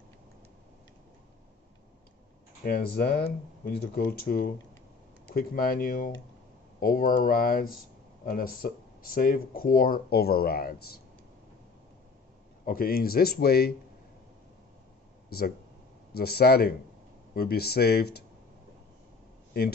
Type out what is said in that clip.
And then we need to go to quick menu, overrides, and save core overrides. Okay, in this way, the setting will be saved.